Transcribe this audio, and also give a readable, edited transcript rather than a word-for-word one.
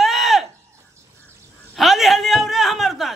हाली हाली आओ रे हमर।